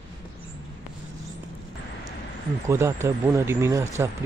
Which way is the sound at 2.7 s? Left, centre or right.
Centre.